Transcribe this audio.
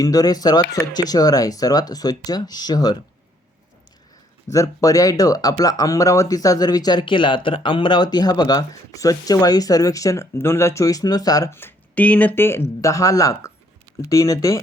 इंदोर हे सर्वात स्वच्छ शहर आहे, सर्वात स्वच्छ शहर. जर पर्याय ड आपला अमरावतीचा जर विचार केला तर अमरावती हा बघा स्वच्छ वायू सर्वेक्षण 2024नुसार 3 ते 10 लाख, 3 ते